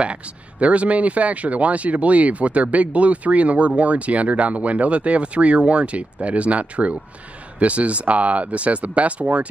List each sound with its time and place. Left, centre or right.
0.0 s speech: right